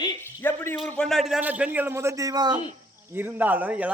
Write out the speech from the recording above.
எப்படி இவர் பொண்டாட்டி தானே பெண்கள் முதல் தெய்வம் இருந்தாலும்.